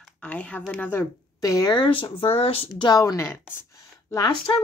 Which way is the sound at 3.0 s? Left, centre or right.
Left.